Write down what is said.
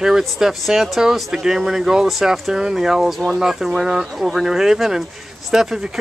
Here with Steph Santos, the game-winning goal this afternoon. The Owls 1-0 win over New Haven. And Steph, if you could